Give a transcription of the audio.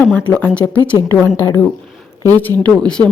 మాటలు అని చెప్పి చింటూ అంటాడు. ఏ చింటూ, విషయం.